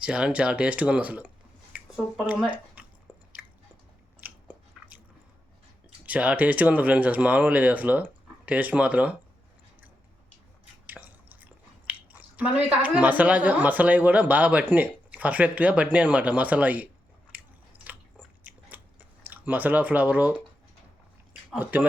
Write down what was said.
చాలా చాలా టేస్ట్గా ఉంది అసలు. సూపర్ ఉంది. చాలా టేస్ట్గా ఉంది ఫ్రెండ్స్, అసలు మామూలు లేదు అసలు టేస్ట్ మాత్రం. మనం ఈ కాకరకాయలు మసాలా కూడా బాగా పట్టినాయి, పర్ఫెక్ట్గా పట్టినాయి అనమాట. మసాలా ఫ్లేవరు, కొత్తిమీర.